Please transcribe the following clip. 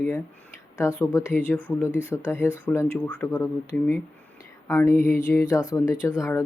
आहे. त्यासोबत हे जे फुलं दिसत आहे, हेच फुलांची गोष्ट करत होती मी. आणि हे जे जास्वंदीचे झाडं.